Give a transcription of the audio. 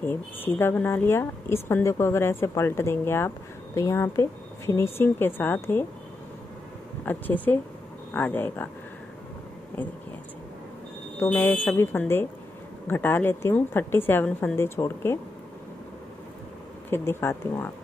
ये सीधा बना लिया। इस फंदे को अगर ऐसे पलट देंगे आप तो यहाँ पे फिनिशिंग के साथ ये अच्छे से आ जाएगा। ये देखिए ऐसे। तो मैं सभी फंदे घटा लेती हूँ, 37 फंदे छोड़ के फिर दिखाती हूँ आपको।